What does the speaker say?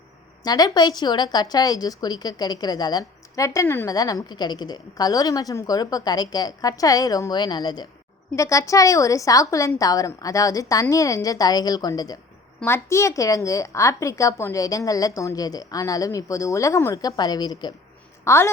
நடைப்பயிற்சியோட கற்றாழை ஜூஸ் குடிக்க கிடைக்கிறதால இரட்டை நன்மை தான் நமக்கு கிடைக்குது. கலோரி மற்றும் கொழுப்பை கரைக்க கற்றாழை ரொம்பவே நல்லது. இந்த கற்றாழை ஒரு சாக்குலன் தாவரம், அதாவது தண்ணீர் நிறைஞ்ச தழைகள் கொண்டது. மத்திய கிழங்கு, ஆப்பிரிக்கா போன்ற இடங்களில் தோன்றியது. ஆனாலும் இப்போது உலகம் முழுக்க பரவி இருக்கு.